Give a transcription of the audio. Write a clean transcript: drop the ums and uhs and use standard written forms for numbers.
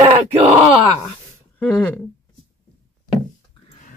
Back off!